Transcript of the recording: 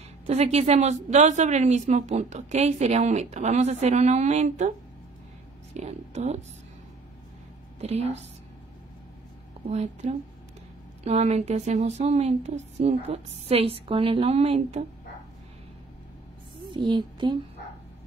Entonces aquí hacemos 2 sobre el mismo punto, ¿ok? Sería aumento. Vamos a hacer un aumento. Serían 2, 3, 4. Nuevamente hacemos aumento, 5, 6 con el aumento, 7,